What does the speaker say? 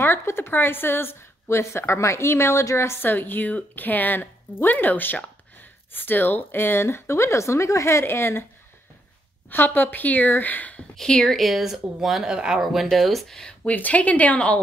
Marked with the prices, with my email address, so you can window shop still in the windows. Let me go ahead and hop up here. Here is one of our windows. We've taken down all